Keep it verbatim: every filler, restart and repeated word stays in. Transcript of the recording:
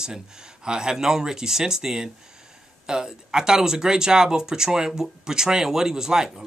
And uh, have known Ricky since then. Uh, I thought it was a great job of portraying, portraying what he was like.